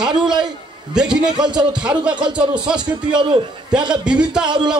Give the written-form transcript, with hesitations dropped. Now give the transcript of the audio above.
थारूलाई देखिने कल्चर, थारूका कल्चरहरू, संस्कृतिहरू, त्यहाँका विविधताहरूलाई।